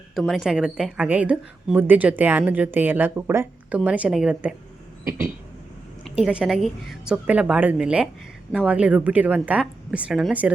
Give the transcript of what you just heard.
ತುಂಬಾ ಚೆನ್ನಾಗಿರುತ್ತೆ. ಹಾಗೆ ಇದು ಮುದ್ದೆ ಜೊತೆ, ಅನ್ನದ ಜೊತೆ ಎಲ್ಲಕ್ಕೂ ಕೂಡ ತುಂಬಾ ಚೆನ್ನಾಗಿರುತ್ತೆ. ಈಗ ಚೆನ್ನಾಗಿ ಸೊಪ್ಪೆಲ್ಲ ಬಾಡಿದ್ಮೇಲೆ ನಾವಾಗಲೇ ರುಬ್ಬಿಟ್ಟಿರುವಂಥ ಮಿಶ್ರಣನ.